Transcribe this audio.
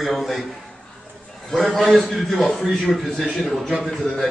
Only. Whatever I ask you to do, I'll freeze you in position and we'll jump into the next.